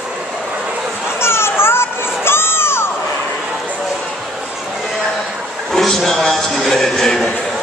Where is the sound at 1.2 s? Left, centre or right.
Left.